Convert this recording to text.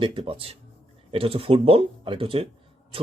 দেখতে পাচ্ছি। এটা হচ্ছে ফুটবল আর এটা হচ্ছে।